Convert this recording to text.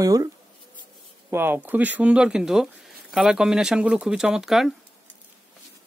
ময়ূর। Wow, খুবই সুন্দর কিন্তু কালার কম্বিনেশনগুলো খুবই চমৎকার।